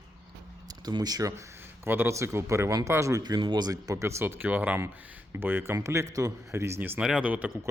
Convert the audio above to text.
Тому що квадроцикл перевантажують, він возить по 500 кг боєкомплекту, різні снаряди, отаку.